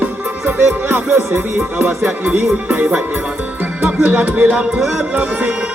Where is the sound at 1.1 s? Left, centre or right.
Right.